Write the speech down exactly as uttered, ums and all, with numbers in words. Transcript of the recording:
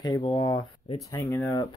Cable off. It's hanging up.